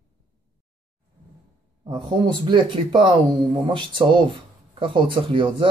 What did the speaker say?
החומוס בלי הקליפה הוא ממש צהוב, ככה הוא צריך להיות. זה